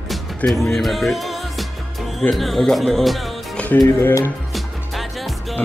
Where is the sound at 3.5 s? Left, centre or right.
Centre.